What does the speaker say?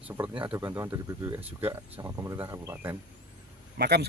Sepertinya ada bantuan dari BBWS juga sama pemerintah kabupaten. Makam.